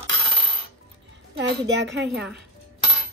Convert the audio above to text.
来给大家看一下。